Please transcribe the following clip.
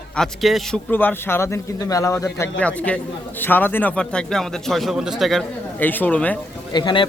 আজকে শুক্রবার সারাদিন কিন্তু মেলা বাজার থাকবে, আজকে সারাদিন অফার থাকবে আমাদের 650 টাকার এই শোরুমে। এখানে।